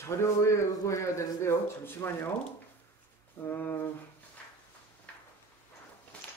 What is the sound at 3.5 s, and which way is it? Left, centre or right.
Speech, left.